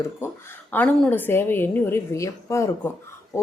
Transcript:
இருக்கும். அனுமனோட சேவை எண்ணி ஒரே வியப்பாக இருக்கும்.